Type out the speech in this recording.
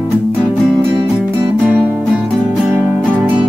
(no speech)